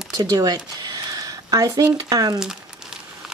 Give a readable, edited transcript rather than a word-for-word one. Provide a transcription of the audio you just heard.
to do it. I think